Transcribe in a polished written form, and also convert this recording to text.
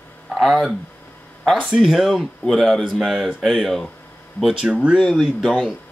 I see him without his mask, Ayo, but you really don't.